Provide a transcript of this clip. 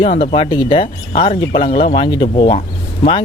அந்த பாட்டிக்கிட்ட ஆரஞ்சு பழங்களை வாங்கிட்டு போவான். வாங்கி.